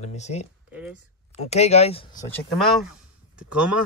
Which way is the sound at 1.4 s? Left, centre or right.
Left.